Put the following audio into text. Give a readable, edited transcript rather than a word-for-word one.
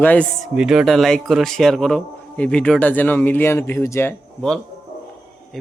Guys, ভিডিওটা like করো, share করো, এই ভিডিওটা যেন মিলিয়ন ভিউ যায়, বল।